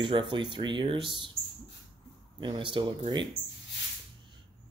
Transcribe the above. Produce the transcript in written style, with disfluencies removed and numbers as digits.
Roughly 3 years, and they still look great.